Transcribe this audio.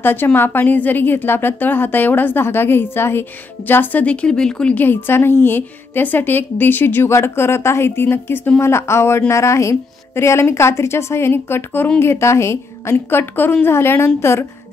हाताच्या मापाने जरी घेतला, आपला तळ हाता एवढाच धागा घ्यायचा आहे, जास्त देखील बिलकुल घ्यायचा नाहीये. त्यासाठी एक देशी जुगाड करत आहे, ती नक्कीच तुम्हाला आवडणार आहे. तर याला मी कात्रीच्या साहाय्याने कट करून घेत आहे आणि कट करून झाल्यानंतर.